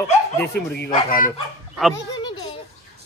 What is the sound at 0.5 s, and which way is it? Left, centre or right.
Speech, left.